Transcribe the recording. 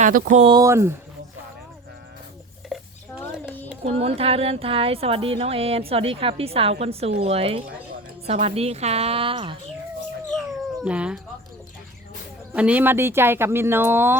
ทุกคน คุณมนทาเรือนไทย สวัสดีน้องแอน สวัสดีค่ะพี่สาวคนสวย สวัสดีค่ะ นะ วันนี้มาดีใจกับมินน้